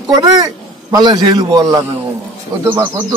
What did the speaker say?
కొని మళ్ళీ జైలు పోవాలా మేము? వద్దు, మాకు వద్దు.